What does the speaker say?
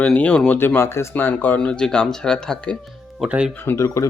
নিয়ে ওর মধ্যে মাকে স্নান করানোর যে গামছাড়া থাকে ওটাই সুন্দর করে।